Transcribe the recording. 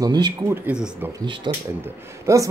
Noch nicht gut, ist es noch nicht das Ende. Das